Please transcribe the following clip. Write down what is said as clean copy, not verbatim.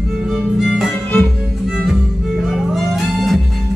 (no speech)